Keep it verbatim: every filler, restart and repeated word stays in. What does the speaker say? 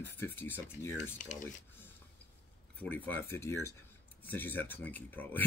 fifty something years, probably forty-five, fifty years since she's had a Twinkie, probably.